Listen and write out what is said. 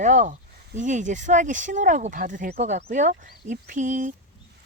이게 이제 수확의 신호라고 봐도 될 것 같고요. 잎이.